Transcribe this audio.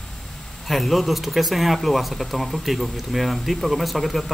Hello दोस्तों, कैसे हैं आप लोग? आशा करता हूँ आप लोग ठीक होंगे। तो मेरा नाम दीपक और मैं स्वागत करता